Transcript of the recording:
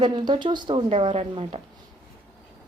చూస్తూ ఉండేవారు అనమాట.